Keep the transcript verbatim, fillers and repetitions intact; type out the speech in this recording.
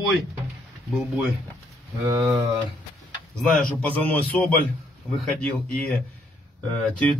Бой, был бой. Э, знаю, что позывной Соболь выходил и э, территория.